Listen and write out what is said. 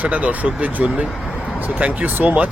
দর্শকদের জন্যই। So thank you so much.